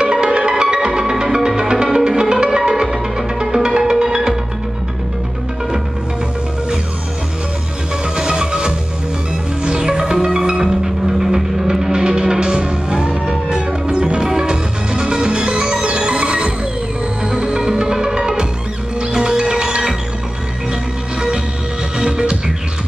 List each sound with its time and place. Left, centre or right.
0.0 s music: centre
8.2 s music: centre
11.9 s music: centre
21.9 s music: centre